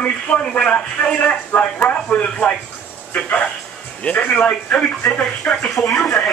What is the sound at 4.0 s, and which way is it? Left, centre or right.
Speech, centre.